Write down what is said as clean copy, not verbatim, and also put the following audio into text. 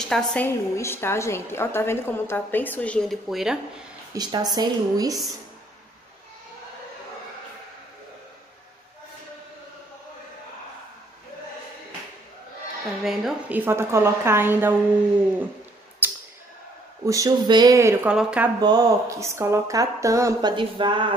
Está sem luz, tá, gente? Ó, tá vendo como tá bem sujinho de poeira? Está sem luz. Tá vendo? E falta colocar ainda o chuveiro, colocar box, colocar tampa de vaso.